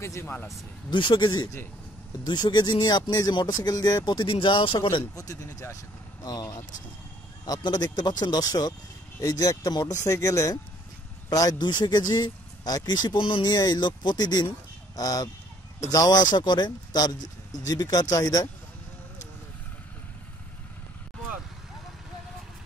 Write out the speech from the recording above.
KG মাল আছে। 200 KG? জি। 200 KG নিয়ে আপনি এই যে মোটরসাইকেল দিয়ে প্রতিদিন যাওয়া আসা করেন? প্রতিদিনই যা আসা করি। ও আচ্ছা। আপনারা দেখতে পাচ্ছেন দর্শক, এই যে একটা মোটরসাইকেলে প্রায় 200 কেজি কৃষি পণ্য নিয়ে এই লোক প্রতিদিন যাওয়া আসা করে তার জীবিকার চাহিদা।